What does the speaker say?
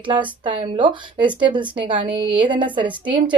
Loss టైంలో వెజిటేబుల్స్ని కానీ ఏదైనా సరే స్టీమ్.